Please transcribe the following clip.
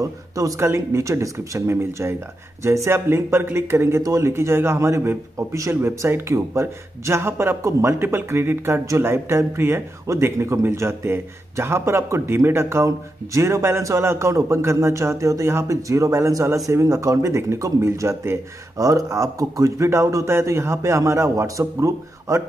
तो उसका लिंक नीचे डिस्क्रिप्शन में मिल जाएगा। जैसे आप लिंक पर क्लिक करेंगे तो वो लेके जाएगा हमारे ऑफिशियल वेबसाइट के ऊपर, जहां पर आपको multiple credit card जो life time free है वो देखने को मिल जाते हैं। जहां पर आपको demat account, zero balance वाला अकाउंट ओपन करना चाहते हो तो यहाँ पे जीरो बैलेंस वाला सेविंग अकाउंट भी देखने को मिल जाते हैं। और आपको कुछ भी डाउट होता है तो यहाँ पे हमारा व्हाट्सएप ग्रुप और